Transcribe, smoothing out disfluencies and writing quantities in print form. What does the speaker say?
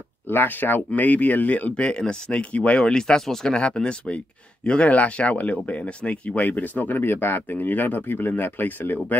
Lash out maybe a little bit in a snaky way, or at least that's what's going to happen this week. You're going to lash out a little bit in a snaky way, but it's not going to be a bad thing, and you're going to put people in their place a little bit.